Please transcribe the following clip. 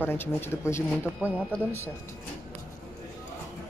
Aparentemente, depois de muito apanhar, tá dando certo.